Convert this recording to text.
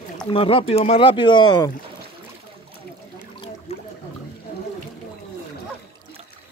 Más rápido, más rápido.